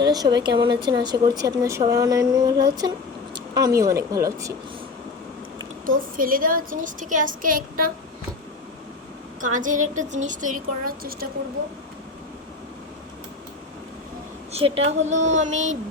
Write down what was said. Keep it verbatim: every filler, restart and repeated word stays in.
সবাই কেমন আছেন? আশা করছি আপনারা সবাই অনেক ভালো আছেন। আমিও অনেক ভালো আছি। তো ফেলে দেওয়া জিনিস থেকে আজকে একটা কাজের একটা জিনিস তৈরি করার চেষ্টা করব। সেটা হলো আমি।